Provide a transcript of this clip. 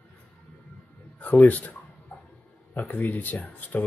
Хлыст, как видите, вставляем.